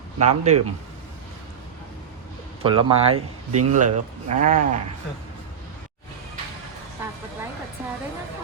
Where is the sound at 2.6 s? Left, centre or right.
Centre.